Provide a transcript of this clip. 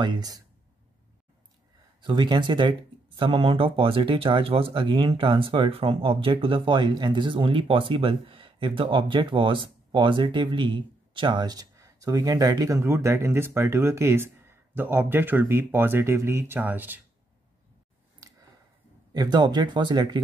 Foils. So we can say that some amount of positive charge was again transferred from object to the foil, and this is only possible if the object was positively charged. So we can directly conclude that in this particular case, the object should be positively charged. If the object was electrically